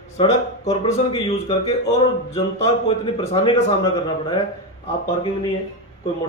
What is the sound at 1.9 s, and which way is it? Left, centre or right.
A man's voice, left.